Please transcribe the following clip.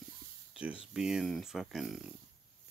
Just being fucking.